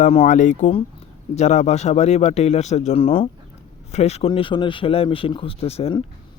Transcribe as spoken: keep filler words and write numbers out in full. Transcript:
আসসালামু আলাইকুম। যারা বাসাবাড়ি বা টেইলার্সের জন্য ফ্রেশ কন্ডিশনের সেলাই মেশিন খুঁজতেছেন।